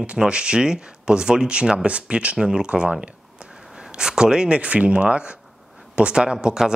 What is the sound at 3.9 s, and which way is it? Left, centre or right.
Speech, centre.